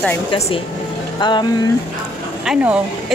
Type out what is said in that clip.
Time kasi ano,